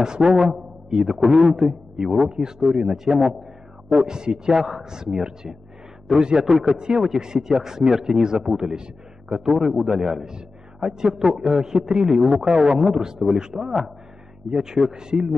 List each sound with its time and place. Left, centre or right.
0.0 s a man's voice: centre